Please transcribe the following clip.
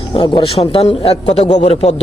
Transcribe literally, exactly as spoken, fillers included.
ঘরের সন্তান, এক কথা গোবরে পদ্ম।